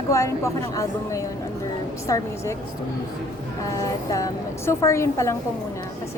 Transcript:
Gawa rin po ako ng album ngayon under Star Music. Star Music. At so far yun pa lang po muna kasi.